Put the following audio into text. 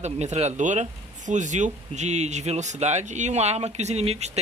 Metralhadora, fuzil de velocidade e uma arma que os inimigos têm.